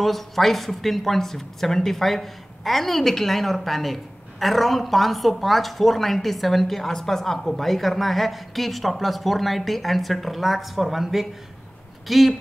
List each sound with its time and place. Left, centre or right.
0.0 s speech: centre